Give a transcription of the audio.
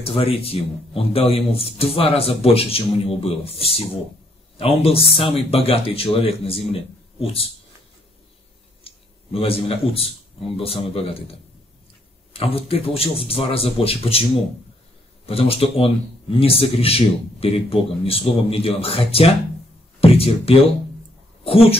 Творить ему. Он дал ему в 2 раза больше, чем у него было всего. А он был самый богатый человек на земле. Уц. Была земля Уц. Он был самый богатый там. А он вот теперь получил в 2 раза больше. Почему? Потому что он не согрешил перед Богом ни словом, ни делом. Хотя претерпел кучу.